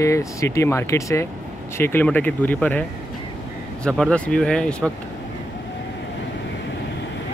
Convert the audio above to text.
City market से 6 kilometre की दूरी पर है। ज़बरदस्त व्यू है इस वक्त।